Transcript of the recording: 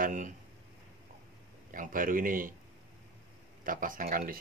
Yang baru ini kita pasangkan di